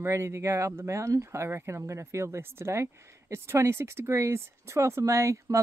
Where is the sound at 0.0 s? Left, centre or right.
Right.